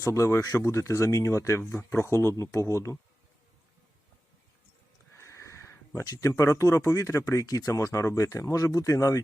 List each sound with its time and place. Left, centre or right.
0.0 s speech: left
5.1 s speech: left